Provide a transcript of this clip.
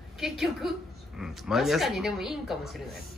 結局。うん、毎朝。確かにでもいいんかもしれない。